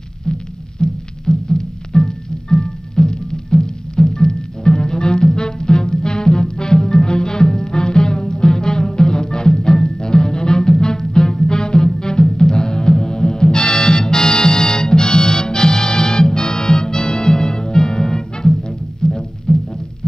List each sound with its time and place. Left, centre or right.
0.8 s music: left
1.2 s music: left